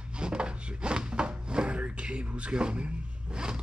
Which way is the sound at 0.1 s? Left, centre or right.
Right.